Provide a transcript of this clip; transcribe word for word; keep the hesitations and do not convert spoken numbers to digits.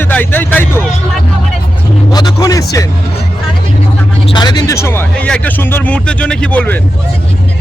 তাই তাই তাই তো কতক্ষণ এসছেন? সাড়ে তিনটের সময়। এই একটা সুন্দর মুহূর্তের জন্য কি বলবেন?